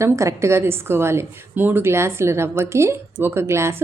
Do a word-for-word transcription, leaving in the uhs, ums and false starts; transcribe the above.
కరెక్ట్గా తీసుకోవాలి. మూడు గ్లాసుల రవ్వకి ఒక గ్లాసు.